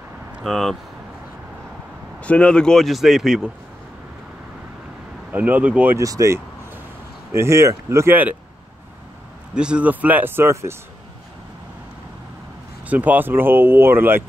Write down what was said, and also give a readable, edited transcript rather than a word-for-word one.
It's another gorgeous day, people. Another gorgeous day. And here, look at it. This is a flat surface. It's impossible to hold water like